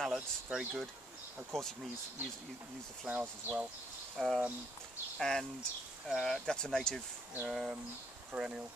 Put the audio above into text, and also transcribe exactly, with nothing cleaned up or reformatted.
Salads, very good. Of course, you can use, use, use the flowers as well. Um, and uh, that's a native um, perennial.